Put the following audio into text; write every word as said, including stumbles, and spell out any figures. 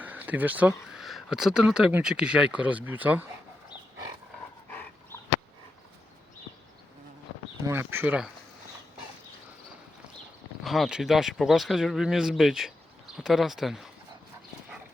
Ty wiesz co? A co ty na to, jakbym ci jakieś jajko rozbił, co? Moja psiura. Aha, czyli da się pogłaskać, żeby mnie zbyć. A teraz ten.